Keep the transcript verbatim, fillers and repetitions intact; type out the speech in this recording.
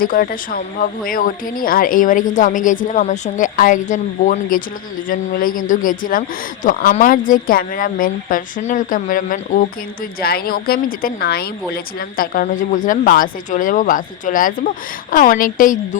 করাটা সম্ভব হয়ে ওঠেনি। আর এইবারে কিন্তু আমি গেছিলাম, আমার সঙ্গে আরেকজন বোন গেছিলো, তো দুজন মিলেই কিন্তু গেছিলাম। তো আমার যে cameraman, personal cameraman, ও কিন্তু যায়নি। ওকে আমি যেতে নাই বলেছিলাম, তার কারণ হচ্ছে বলছিলাম বাসে চলে যাবো, বাসে চলে আসবো, আর অনেকটাই।